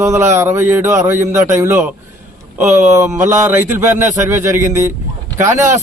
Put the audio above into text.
1967, 68 ఆ టైంలో మళ్ళా రైతుల పేరునే సర్వే జరిగింది. కానీ ఆ